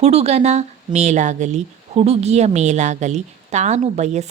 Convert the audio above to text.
ಹುಡುಗನ ಮೇಲಾಗಲಿ ಹುಡುಗಿಯ ಮೇಲಾಗಲಿ ತಾನು.